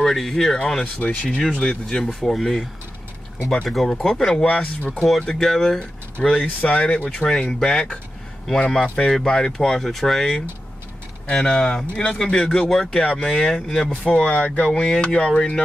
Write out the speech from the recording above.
Already here, honestly. She's usually at the gym before me. We're about to go record. Been a while since we record together. Really excited. We're training back. One of my favorite body parts to train. And you know, it's gonna be a good workout, man. You know, before I go in, you already know.